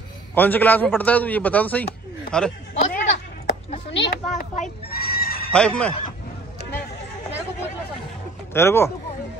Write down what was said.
कौन सी क्लास में पढ़ता है तू, ये बता तो सही। अरे 5 में। मेरे को। तेरे को?